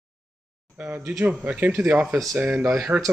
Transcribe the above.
Jiju, I came to the office and I heard some.